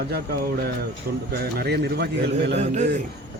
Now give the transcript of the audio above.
பாஜகவோட நிறைய நிர்வாகிகள் மேல வந்து.